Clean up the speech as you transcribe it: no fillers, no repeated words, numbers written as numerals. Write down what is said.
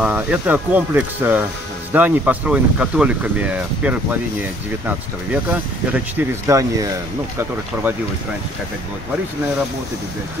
Это комплекс зданий, построенных католиками в первой половине XIX века. Это четыре здания, ну, в которых проводилась раньше какая-то благотворительная работа, библиотека.